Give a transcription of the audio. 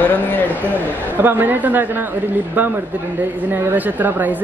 ഓരോന്നിങ്ങനെ എടുക്കുന്നുണ്ട്. അപ്പൊ അമ്മനായിട്ട് എന്താക്കണ ഒരു ലിപ് ബാം എടുത്തിട്ടുണ്ട്. ഇതിന് ഏകദേശം എത്ര പ്രൈസ്?